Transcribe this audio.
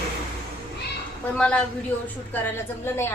पण मला video shoot करायला जमलं नाही.